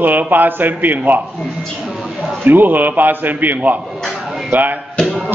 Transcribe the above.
何发生变化？如何发生变化？来。